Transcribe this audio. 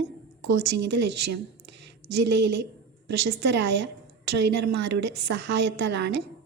കോച്ചിങ്ങിന്റെ ലക്ഷ്യം. ജില്ലയിലെ പ്രശസ്തരായ ട്രെയിനർമാരുടെ സഹായത്താലാണ്.